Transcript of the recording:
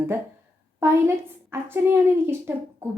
Pilots അച്ഛനെയാണ് എനിക്കിഷ്ടം.